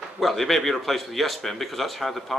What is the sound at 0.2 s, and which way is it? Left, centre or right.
Speech, centre.